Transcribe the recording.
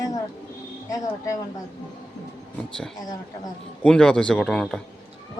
11টা এমন বাজবে। আচ্ছা। 11টা বাজবে। কোন জায়গাতে হয়েছে ঘটনাটা?